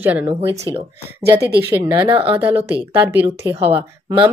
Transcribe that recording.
জানানো হয়েছিল, যাতে দেশের নানা আদালতে তার বিরুদ্ধে হওয়া মামলা।